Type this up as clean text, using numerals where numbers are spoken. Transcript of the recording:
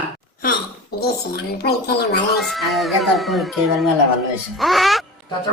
হ্যাঁ দিছি, আমি পরীক্ষা নিয়ে ভালো হয়েছে। আমার গেতার পরীক্ষা এবার মেলা ভালো হয়েছে।